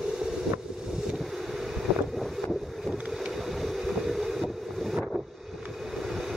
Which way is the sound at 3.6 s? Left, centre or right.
Centre.